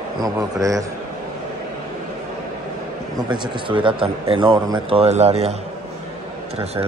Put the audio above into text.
No puedo creer. No pensé que estuviera tan enorme todo el área trasera.